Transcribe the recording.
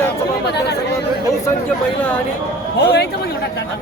विधानसभा मतदारसंघात बहुसंख्य महिला आणि.